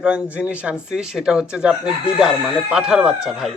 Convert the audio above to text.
জিনিস আনছি, সেটা হচ্ছে যে আপনি বিডার মানে পাঠার বাচ্চা ভাই।